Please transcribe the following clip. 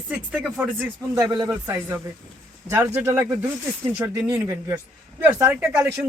6 থেকে 46 পর্যন্ত available size হবে। যার যেটা লাগবে দ্রুত স্ক্রিনশট দিয়ে নিয়ে নেবেন ভিউয়ার্স। ভিউয়ার্স, আরেকটা কালেকশন।